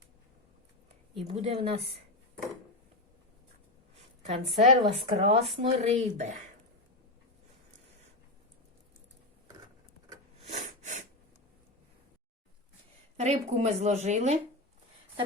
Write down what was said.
І буде у нас консерва з красної риби. Рибку ми зложили.